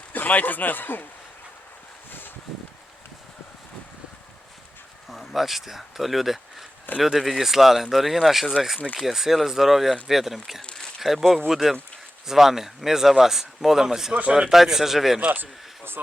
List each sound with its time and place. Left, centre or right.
0.1 s a man's voice: left
5.3 s speech: centre; by 14.5 s right
14.5 s speech: centre
15.4 s a sound: right